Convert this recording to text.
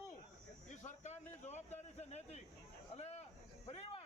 એ સરકારની જવાબદારી છે નૈતિક. એટલે ફરીવાર.